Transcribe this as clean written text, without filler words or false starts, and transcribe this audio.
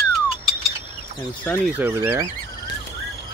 And Sunny's over there.